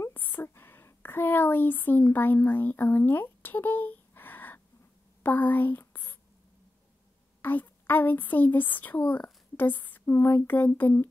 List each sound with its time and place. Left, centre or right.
0.1 s a woman's voice: left
5.2 s a sound: left
7.4 s a woman's voice: left